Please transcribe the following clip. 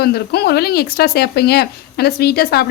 வந்திருக்கும். ஒருவேளை நீங்கள் எக்ஸ்ட்ரா சேர்ப்பீங்க, நல்லா ஸ்வீட்டாக சாப்பிட.